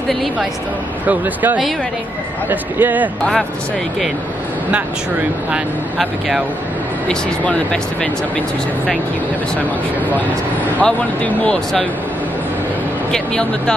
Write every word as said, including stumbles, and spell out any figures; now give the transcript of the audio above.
The Levi store. Cool, let's go. Are you ready? Let's go. Yeah, yeah. I have to say again, Matchroom and Abigail, this is one of the best events I've been to, so thank you ever so much for inviting us. I want to do more, so get me on the